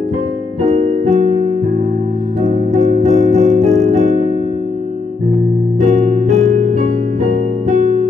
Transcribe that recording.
(no speech)